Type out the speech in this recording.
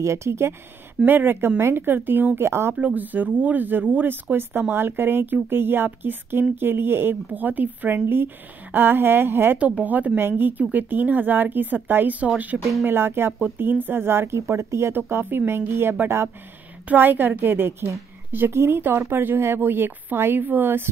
है, ठीक है। मैं रेकमेंड करती हूँ कि आप लोग ज़रूर ज़रूर इसको इस्तेमाल करें, क्योंकि ये आपकी स्किन के लिए एक बहुत ही फ्रेंडली है। तो बहुत महंगी, क्योंकि 3000 की 2700 और शिपिंग में ला के आपको 3000 की पड़ती है, तो काफ़ी महंगी है, बट आप ट्राई करके देखें। यकीनी तौर पर जो है वो ये एक 5